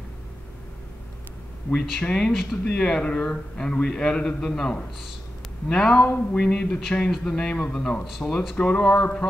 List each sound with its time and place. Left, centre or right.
1.7 s a man's voice: centre